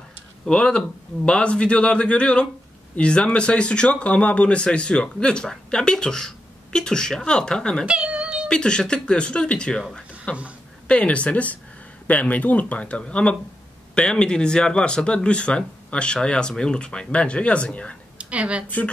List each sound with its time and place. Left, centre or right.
0.5 s speech: centre
7.8 s a sound: right
8.5 s speech: centre
18.1 s speech: right